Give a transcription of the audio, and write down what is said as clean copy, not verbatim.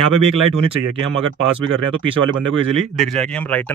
यहाँ पे भी एक लाइट होनी चाहिए कि हम अगर पास भी कर रहे हैं तो पीछे वाले बंदे को इजीली दिख जाए कि हम राइट।